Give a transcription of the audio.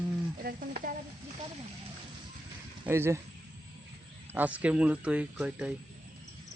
এটার কোনো চারা বিক্রি করবে না। এই যে আজকে মূলত এই কয়টাই।